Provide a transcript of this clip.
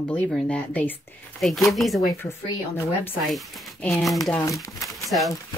Believer in that. They give these away for free on their website, and so.